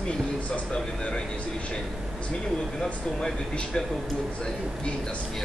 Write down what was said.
Изменил составленное ранее завещание. Изменил его 12 мая 2005 года, за один день до смерти.